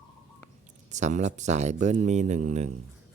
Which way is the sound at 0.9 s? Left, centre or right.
Right.